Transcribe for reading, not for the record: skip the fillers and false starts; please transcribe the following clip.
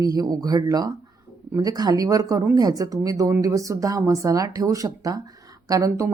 मी हे उघडलं, म्हणजे खालीवर करून घ्यायचं. तुम्ही 2 दिवससुद्धा हा मसाला ठेवू शकता, कारण तो.